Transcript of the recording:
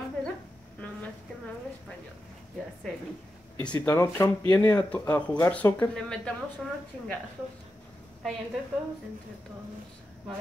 ¿Verdad? No más que no habla español. Ya sé, mija. ¿Y si Donald Trump viene a jugar soccer? Le metemos unos chingazos. Ahí entre todos. Entre todos.